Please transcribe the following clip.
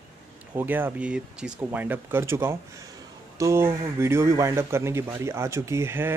हो गया, अभी ये चीज़ को वाइंड अप कर चुका हूँ, तो वीडियो भी वाइंड अप करने की बारी आ चुकी है।